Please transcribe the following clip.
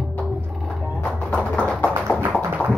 (no speech)